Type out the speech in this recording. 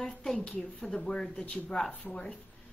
Thank you for the word that you brought forth.